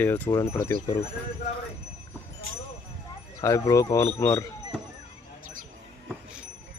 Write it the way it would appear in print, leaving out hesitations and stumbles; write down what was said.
చూడండి ప్రతి ఒక్కరు. Hi bro Pawan Kumar.